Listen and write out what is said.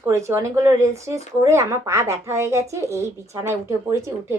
করেছি, অনেকগুলো রিলস টিলস করে আমার পা ব্যথা হয়ে গেছে। এই বিছানায় উঠে পড়েছি, উঠে।